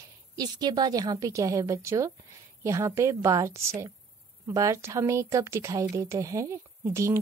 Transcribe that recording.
इसके बाद यहाँ पे क्या है बच्चों, यहाँ पे बर्ड्स है। बर्ड्स हमें कब दिखाई देते हैं? दिन।